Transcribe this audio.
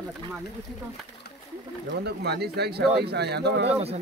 Yo ndo kumani sa xa ti xa ya ndo.